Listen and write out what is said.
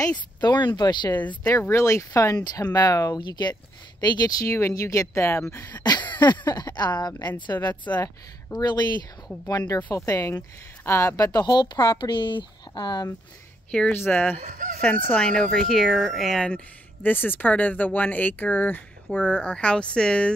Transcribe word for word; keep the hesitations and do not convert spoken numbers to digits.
Nice thorn bushes. They're really fun to mow. You get, they get you and you get them. um, and so that's a really wonderful thing. Uh, but the whole property, um, here's a fence line over here, and this is part of the one acre where our house is.